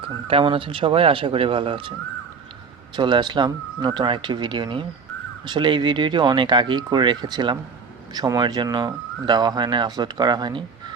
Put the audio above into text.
কেমন আছেন সবাই? আশা করি ভালো আছেন। চলে আসলাম নতুন আরেকটি ভিডিও নিয়ে। আসলে এই ভিডিওটি অনেক আগেই করে রেখেছিলাম, সময়ের জন্য দেওয়া হয় না, আপলোড করা হয়নি।